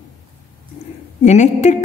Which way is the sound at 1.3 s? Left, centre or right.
Left.